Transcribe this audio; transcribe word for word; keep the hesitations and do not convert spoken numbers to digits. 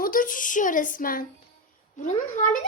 Havada uçuşuyor resmen. Buranın hali.